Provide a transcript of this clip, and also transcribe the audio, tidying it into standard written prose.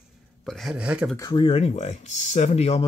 But had a heck of a career anyway. 70 almost.